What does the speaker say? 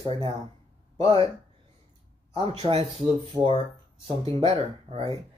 Right now, but I'm trying to look for something better, all right?